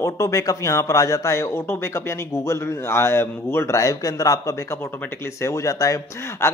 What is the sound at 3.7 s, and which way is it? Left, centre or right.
A man's voice, left.